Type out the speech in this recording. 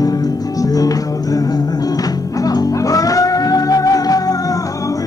She will die. Come on, come on.